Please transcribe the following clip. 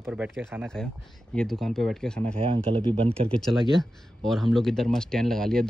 पर बैठ के खाना खाया, ये दुकान पे बैठ के खाना खाया। अंकल अभी बंद करके चला गया और हम लोग इधर मस्त स्टैंड लगा लिया।